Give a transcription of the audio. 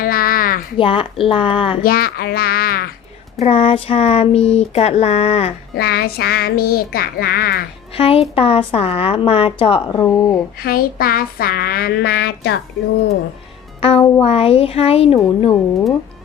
ลา ยะลา ยะลา ราชามีกะลา ราชามีกะลา ให้ตาสามาเจาะรู ให้ตาสามาเจาะรู เอาไว้ให้หนูหนู